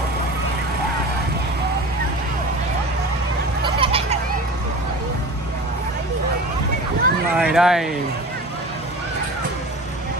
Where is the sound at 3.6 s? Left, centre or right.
Centre.